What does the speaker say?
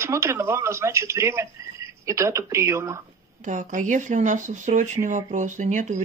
Рассмотрено, вам назначат время и дату приема. Так, а если у нас срочный вопрос и нету